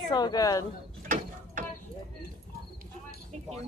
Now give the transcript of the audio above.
So good.